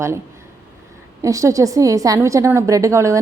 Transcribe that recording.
Next వచ్చేసి sandwich అంటే మనకు బ్రెడ్ కావాలి కదా.